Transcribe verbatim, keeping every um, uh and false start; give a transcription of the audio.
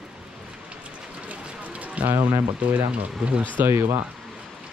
Đây, hôm nay bọn tôi đang ở cái homestay các bạn.